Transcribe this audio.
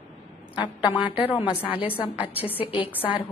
अब टमाटर और मसाले सब अच्छे से एक साथ।